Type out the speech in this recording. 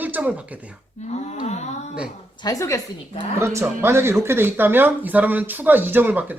1점을 받게 돼요. 네. 잘 속였으니까. 그렇죠. 만약에 이렇게 돼 있다면 이 사람은 추가 2점을 받게